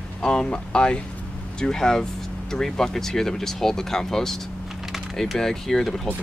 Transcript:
I do have 3 buckets here that would just hold the compost, a bag here that would hold the